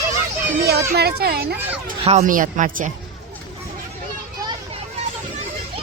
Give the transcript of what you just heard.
तुम्ही यवतमाळचे आहे ना? हो, मी यवतमाळचे आहे.